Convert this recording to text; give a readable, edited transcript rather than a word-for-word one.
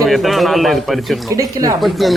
எத்தனை நாள்ல இது பறிச்சிடணும்? கிடைக்கல. 35.